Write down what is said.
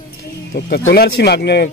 To konatsi magne.